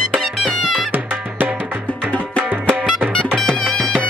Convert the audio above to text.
(no speech)